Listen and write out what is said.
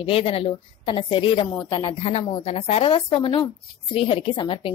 నివేదనలు, తన శరీరము, తన ధనము, తన సర్వస్వమును శ్రీహరికి సమర్పించారు.